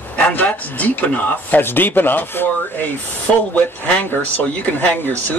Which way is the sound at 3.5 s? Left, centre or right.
Left.